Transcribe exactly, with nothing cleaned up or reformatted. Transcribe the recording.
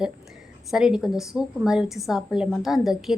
சரி, இன்றைக்கி கொஞ்சம் சூப்பு மாதிரி வச்சு சாப்பிட்லாமான்னு தான் அந்த கீரை.